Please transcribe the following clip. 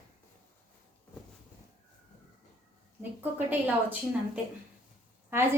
Neck ఒక్కటే ఇలా వచ్చింది అంతే. యాజ్.